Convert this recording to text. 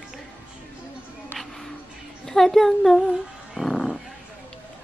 사랑아.